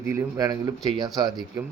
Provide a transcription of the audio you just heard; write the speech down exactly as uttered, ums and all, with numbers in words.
രീതിയിലും വേണമെങ്കിലും ചെയ്യാൻ സാധിക്കും.